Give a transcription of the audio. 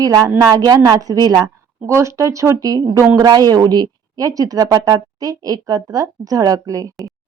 नाग्या नाचविला, गोष्ट छोटी डोंगराएवढी या चित्रपटात ते एकत्र झळकले.